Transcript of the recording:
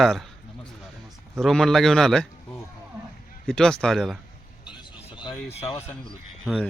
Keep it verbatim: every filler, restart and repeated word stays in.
नमस्कार. रोमनला घेऊन आलाय? हो. किती वाजता आलेला? सकाळी सहा वाजता निघलो. होय.